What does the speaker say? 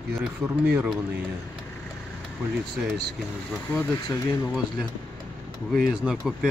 І реформірований поліцейський. Знаходиться він возле виїзду.